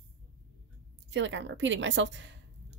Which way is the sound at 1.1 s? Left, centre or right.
Right.